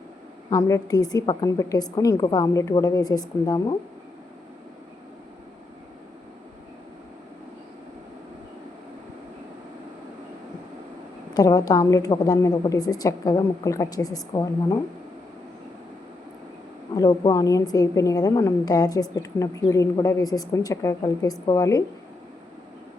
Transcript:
Omelette తీసి పక్కన పెట్టేసుకొని ఇంకొక ఆమ్లెట్ కూడా వేసేసుకుందాము. తర్వాత ఆమ్లెట్ ఒకదాని మీద ఒకటి వేసేసి చక్కగా ముక్కలు కట్ చేసేసుకోవాలి మనం. ఆలోపు ఆనియన్స్ వేగిపోయినాయి కదా, మనం తయారు చేసి పెట్టుకున్న ప్యూరీని కూడా వేసేసుకొని చక్కగా కలిపేసుకోవాలి.